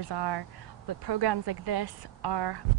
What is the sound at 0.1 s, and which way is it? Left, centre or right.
Speech, right.